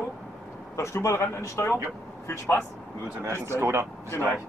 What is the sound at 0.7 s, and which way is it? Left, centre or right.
Speech, left.